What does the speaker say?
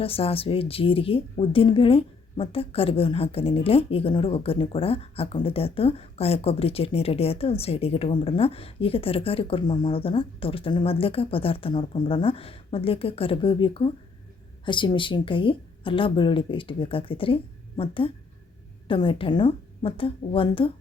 ಸಾಸಿವೆ, ಜೀರಿಗೆ, ಉದ್ದಿನಬೇಳೆ ಮತ್ತು ಕರಿಬೇವನ್ನ ಹಾಕೊಂಡಿನಿ. ಈಗ ನೋಡಿ, ಒಗ್ಗರಣೆ ಕೂಡ ಹಾಕೊಂಡಿದ್ದಾಯ್ತು. ಕಾಯಿ ಕೊಬ್ಬರಿ ಚಟ್ನಿ ರೆಡಿ ಆಯಿತು. ಒಂದು ಸೈಡಿಗೆ ಇಟ್ಕೊಂಬಿಡೋಣ. ಈಗ ತರಕಾರಿ ಕುರ್ಮ ಮಾಡೋದನ್ನು ತೋರಿಸ್ತೇನೆ. ಮೊದಲೇಕ ಪದಾರ್ಥ ನೋಡ್ಕೊಂಬಿಡೋಣ. ಮೊದಲೇಕ ಕರಿಬೇವು ಬೇಕು, ಹಸಿಮೆಣ್ಸಿನ್ಕಾಯಿ, ಅಲ್ಲ ಬೆಳ್ಳುಳ್ಳಿ ಪೇಸ್ಟ್ ಬೇಕಾಗ್ತೈತೆ ರೀ. ಮತ್ತು ಟೊಮೆಟೊ ಹಣ್ಣು ಮತ್ತು ಒಂದು.